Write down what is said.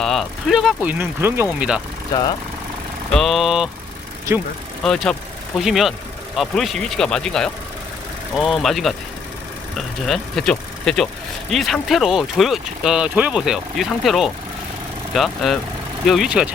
풀려갖고 있는 그런 경우입니다. 자, 지금 자 보시면 브러쉬 위치가 맞은가요? 맞은 것 같아요. 자, 됐죠? 됐죠? 이 상태로 조여보세요. 이 상태로. 자, 이 위치가.